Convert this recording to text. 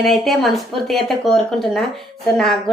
నేనైతే మనస్ఫూర్తిగా అయితే కోరుకుంటున్నా. సో నాకు.